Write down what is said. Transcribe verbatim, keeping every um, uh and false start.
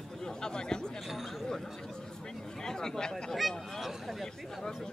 Aber ganz ehrlich,